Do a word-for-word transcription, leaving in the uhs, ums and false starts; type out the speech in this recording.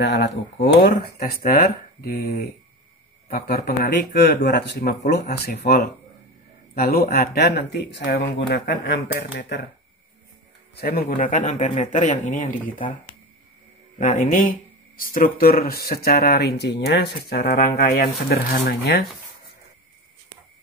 Alat ukur tester di faktor pengali ke dua ratus lima puluh A C volt. Lalu ada nanti saya menggunakan ampermeter. Saya menggunakan ampermeter yang ini yang digital. Nah, ini struktur secara rincinya, secara rangkaian sederhananya.